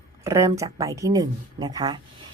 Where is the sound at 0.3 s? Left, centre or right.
Centre.